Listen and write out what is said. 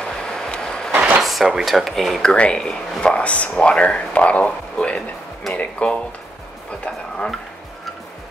So we took a gray Voss water bottle lid, made it gold, put that on.